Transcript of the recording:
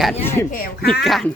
แขว มีการ